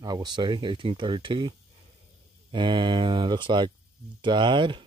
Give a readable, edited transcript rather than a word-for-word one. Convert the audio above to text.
I will say, 1832. And it looks like died.